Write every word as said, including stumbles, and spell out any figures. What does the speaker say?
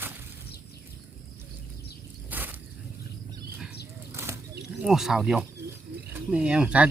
โอ้สาวเดียว แม่งสาย